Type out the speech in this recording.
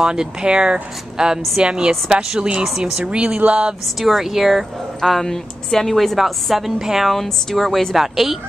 Bonded pair. Sammy especially seems to really love Stuart here. Sammy weighs about 7 pounds, Stuart weighs about 8.